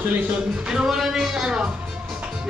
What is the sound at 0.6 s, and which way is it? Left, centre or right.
Speech, centre.